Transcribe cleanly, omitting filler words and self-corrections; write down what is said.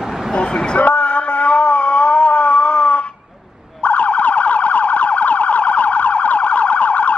Mommy.